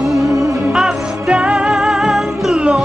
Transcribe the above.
I stand alone.